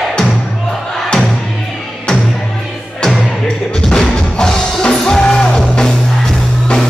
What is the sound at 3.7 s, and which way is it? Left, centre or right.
Music, centre.